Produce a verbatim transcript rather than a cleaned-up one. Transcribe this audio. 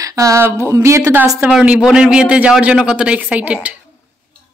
বিয়েতে তো আসতে পারোনি, বোনের বিয়েতে যাওয়ার জন্য কতটা এক্সাইটেড?